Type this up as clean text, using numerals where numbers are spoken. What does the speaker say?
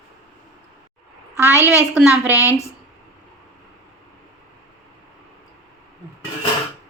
Oil వేసుకుందాం friends.